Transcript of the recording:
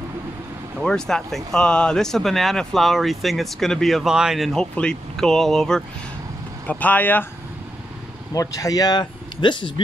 Now where's that thing? This is a banana flowery thing that's going to be a vine and hopefully go all over. Papaya, more chaya. This is